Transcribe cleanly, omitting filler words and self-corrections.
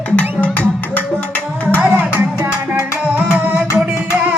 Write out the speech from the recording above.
அட கஞ்சா நல்லோ குடியா.